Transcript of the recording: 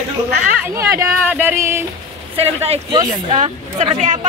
Ini ada dari Selebrita Expose. Seperti apa?